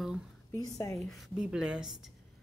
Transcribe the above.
Be safe, be blessed.